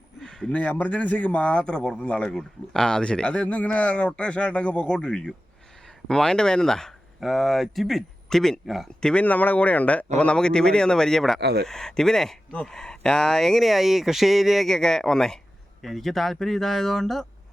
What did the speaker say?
പിന്നെ എമർജൻസിക്ക് മാത്രമേ പുറത്തുനിന്ന് ആളെ കൂട്ടുള്ളൂ. ആ, അത് ശരി. അതെന്നും ഇങ്ങനെ റൊട്ടേഷൻ ആയിട്ടൊക്കെ പൊക്കോണ്ടിരിക്കും. മകന്റെ പേരെന്താ? ടിബിൻ. ടിബിൻ. ആ. ടിബിൻ നമ്മുടെ കൂടെയുണ്ട്. അപ്പോൾ നമുക്ക് ടിബിനെ ഒന്ന് പരിചയപ്പെടാം. അതെ. ടിബിനെ, എങ്ങനെയാ ഈ കൃഷിയിലേക്കൊക്കെ വന്നേ? എനിക്ക് താല്പര്യം ഇതായതുകൊണ്ട്.